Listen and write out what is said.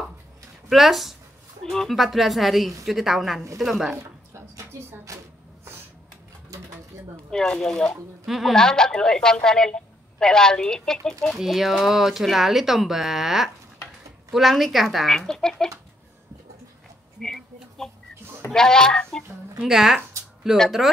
Plus 14 hari cuti tahunan. Itu loh, Mbak. Iya. Aku tak delok kontene lek lali. Iya, aja lali to, Mbak. Pulang nikah ta? Enggak lah. Enggak. Loh, terus?